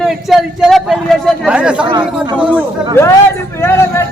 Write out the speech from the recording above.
ఇచ్చేదే పెళ్లి చేసేది. ఏ, నువ్వు ఏడ.